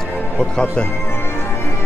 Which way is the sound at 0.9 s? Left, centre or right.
Left.